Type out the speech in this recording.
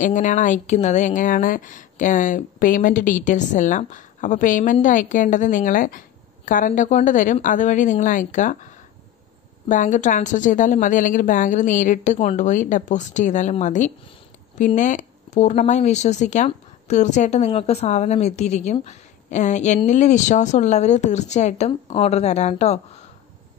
എങ്ങനെയാണ് അയക്കുന്നത്, എങ്ങനെയാണ് പേയ്മെൻറ്റ് ഡീറ്റെയിൽസ് എല്ലാം. അപ്പോൾ പേയ്മെൻറ്റ് അയക്കേണ്ടത് നിങ്ങളെ കറണ്ട് അക്കൗണ്ട് തരും, അതുവഴി നിങ്ങൾ അയക്കുക. ബാങ്ക് ട്രാൻസ്ഫർ ചെയ്താലും മതി, അല്ലെങ്കിൽ ബാങ്കിൽ നേരിട്ട് കൊണ്ടുപോയി ഡെപ്പോസിറ്റ് ചെയ്താലും മതി. പിന്നെ പൂർണ്ണമായും വിശ്വസിക്കാം, തീർച്ചയായിട്ടും നിങ്ങൾക്ക് സാധനം എത്തിയിരിക്കും. എന്നിൽ വിശ്വാസമുള്ളവർ തീർച്ചയായിട്ടും ഓർഡർ തരാം കേട്ടോ.